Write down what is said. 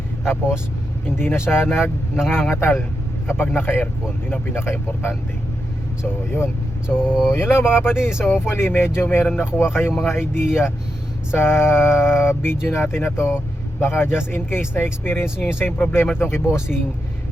Tapos hindi na siya nangangatal kapag naka-aircon. Yun ang pinaka-importante. So yun. So yun lang, mga padi. So hopefully medyo meron nakuha kayong mga idea sa video natin na to. Baka just in case na experience niyo yung same problema itong kay Bossing.